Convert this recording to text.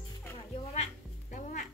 Rồi vô ba mẹ. Đâu ba mẹ.